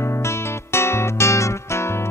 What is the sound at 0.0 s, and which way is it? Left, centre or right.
Music, left.